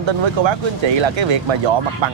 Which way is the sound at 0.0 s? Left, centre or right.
Right.